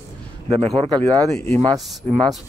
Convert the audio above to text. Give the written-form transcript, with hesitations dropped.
De mejor calidad y más.